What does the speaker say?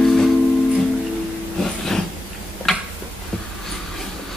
(no speech)